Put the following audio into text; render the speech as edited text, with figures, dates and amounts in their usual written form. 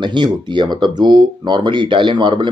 नहीं होती है। मतलब जो normally Italian marble.